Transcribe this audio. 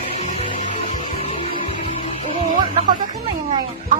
โอ้โห แล้วเขาจะขึ้นมายังไงอะ